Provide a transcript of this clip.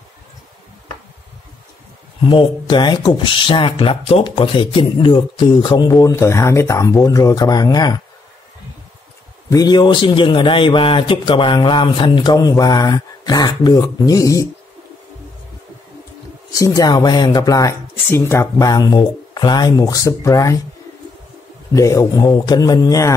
Một cái cục sạc laptop có thể chỉnh được từ 0V tới 28V rồi các bạn nha. Video xin dừng ở đây và chúc các bạn làm thành công và đạt được như ý. Xin chào và hẹn gặp lại. Xin các bạn một like, một subscribe để ủng hộ kênh mình nha.